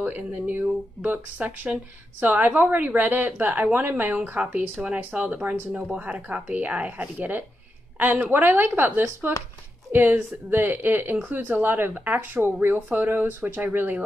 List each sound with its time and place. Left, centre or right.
0.0 s speech: right